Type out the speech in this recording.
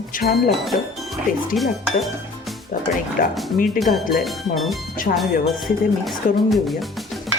छान लागतं, टेस्टी लागतं. तर आपण एकदा मीठ घातलं आहे म्हणून छान व्यवस्थित हे मिक्स करून घेऊया.